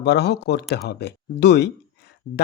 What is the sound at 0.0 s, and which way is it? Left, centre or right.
Speech, left.